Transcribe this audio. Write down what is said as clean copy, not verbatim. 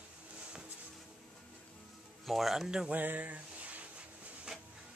More underwear.